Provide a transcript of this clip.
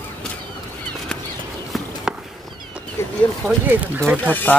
दो ठो तार।